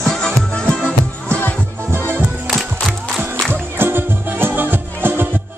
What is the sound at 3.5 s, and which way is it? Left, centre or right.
Music, right.